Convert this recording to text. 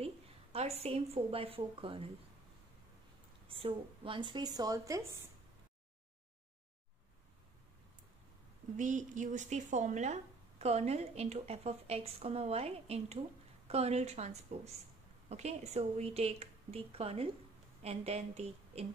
Our same 4 by 4 kernel. So once we solve this, we use the formula kernel into f of x comma y into kernel transpose. Okay, so we take the kernel and then the